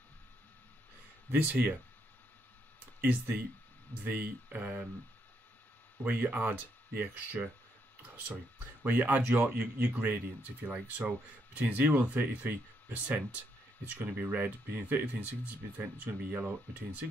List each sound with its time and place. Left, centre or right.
1.3 s speech: right
3.0 s speech: right
6.0 s speech: right
8.8 s speech: right